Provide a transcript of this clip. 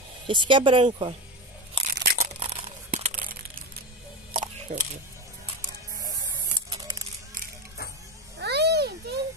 Esse aqui é branco, ó. Deixa eu ver. Ai, tem.